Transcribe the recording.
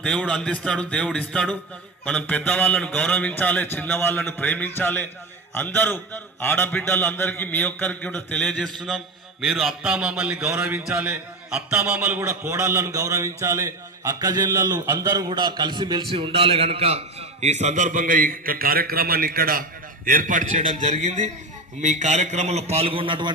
దేవుడు అందిస్తాడు, దేవుడు ఇస్తాడు. మనం పెద్దవాళ్ళను గౌరవించాలి, చిన్న వాళ్ళను ప్రేమించాలి. అందరూ ఆడబిడ్డలు అందరికీ మీ ఒక్కరికి కూడా తెలియజేస్తున్నాం, మీరు అత్తామామల్ని గౌరవించాలి, అత్తామామలు కూడా కోడళ్ళను గౌరవించాలి, అక్కజెల్లలు అందరూ కూడా కలిసిమెలిసి ఉండాలి. కనుక ఈ సందర్భంగా ఈ కార్యక్రమాన్ని ఇక్కడ ఏర్పాటు చేయడం జరిగింది. మీ కార్యక్రమంలో పాల్గొన్నటువంటి.